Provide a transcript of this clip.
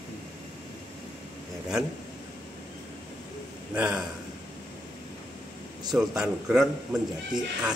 Ya kan? Nah, Sultan Gron menjadi